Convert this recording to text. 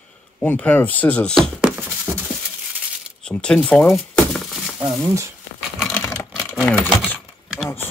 One pair of scissors, some tin foil, and where is it? That's